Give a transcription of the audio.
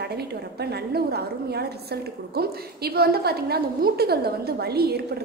தடவிட்டு வரப்ப நல்ல ஒரு அருமையான ரிசல்ட் கொடுக்கும். இப்போ வந்து பார்த்திங்கன்னா அந்த மூட்டுகளில் வந்து வலி ஏற்படுறது.